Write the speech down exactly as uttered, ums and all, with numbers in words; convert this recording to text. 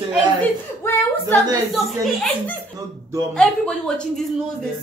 Exists. Where who sang the song? It exists. No dumb. Everybody watching this knows the.